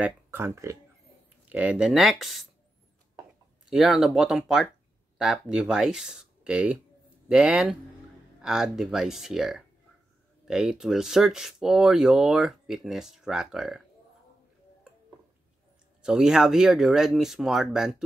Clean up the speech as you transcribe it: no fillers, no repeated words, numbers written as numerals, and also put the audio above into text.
Country. Okay, the next, here on the bottom part, tap device. Okay, then add device here. Okay, it will search for your fitness tracker. So we have here the Redmi Smartband